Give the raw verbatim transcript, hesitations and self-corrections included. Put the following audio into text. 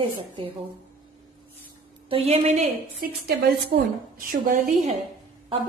ले सकते हो। तो ये मैंने six table spoon sugar ली है। अब।